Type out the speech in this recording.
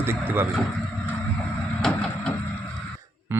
দেখতে পাবে।